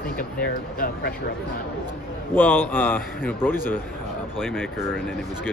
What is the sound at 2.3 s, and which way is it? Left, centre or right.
A man's voice, centre.